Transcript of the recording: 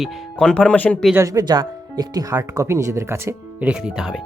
Confirmation page আসবে, যা একটি হার্ড কপি নিজেদের কাছে রেখে দিতে হবে।